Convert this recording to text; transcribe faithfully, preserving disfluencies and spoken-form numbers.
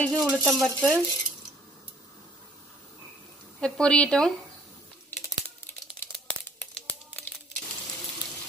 உளுத்தம்பருப்பு பொரியட்டும்.